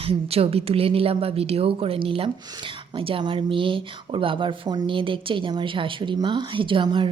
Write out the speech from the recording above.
ছবি তুলে নিলাম বা ভিডিওও করে নিলাম। ওই যে আমার মেয়ে ওর বাবার ফোন নিয়ে দেখছে, এই যে আমার শাশুড়ি মা, এই যে আমার।